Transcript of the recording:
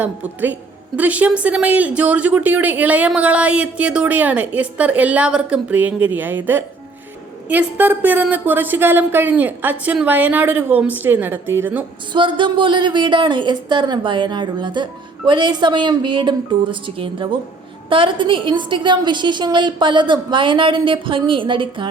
പുത്രി. ദൃശ്യം സിനിമയിൽ ജോർജ് കുട്ടിയുടെ ഇളയ മകളായി എത്തിയതോടെയാണ് എസ്തർ എല്ലാവർക്കും പ്രിയങ്കരിയായത്. എസ്തർ പിറന്ന് കുറച്ചുകാലം കഴിഞ്ഞ് അച്ഛൻ വയനാടൊരു ഹോം സ്റ്റേ നടത്തിയിരുന്നു. സ്വർഗം പോലൊരു വീടാണ് എസ്തറിന് വയനാടുള്ളത്. ഒരേ സമയം വീടും ടൂറിസ്റ്റ് കേന്ദ്രവും. താരത്തിന്റെ ഇൻസ്റ്റഗ്രാം വിശേഷങ്ങളിൽ പലതും വയനാടിന്റെ ഭംഗി നടി.